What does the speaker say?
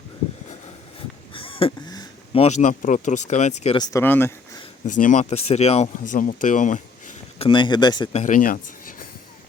Можна про трускавецькі ресторани знімати серіал за мотивами книги «10 негринят».